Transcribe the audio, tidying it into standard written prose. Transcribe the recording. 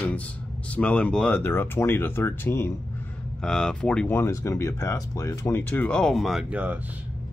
Smelling blood. They're up 20-13. 41 is going to be a pass play. A 22. Oh my gosh.